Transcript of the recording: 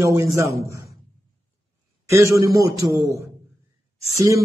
Wenzangu, kesho ni moto. Simba.